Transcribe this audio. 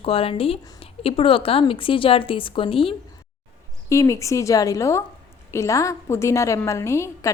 ఇప్పుడు ఒక mixie jar తీసుకొని ఈ మిక్సీ జాడీలో ఇలా పుదీనా రెమ్మల్ని కట్.